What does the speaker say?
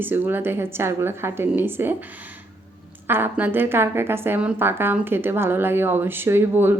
কিছুগুলো দেখাচ্ছে, আরগুলো খাটের নিচে। আর আপনাদের কার কার কাছে এমন পাকা আম খেতে ভালো লাগে অবশ্যই বলবেন।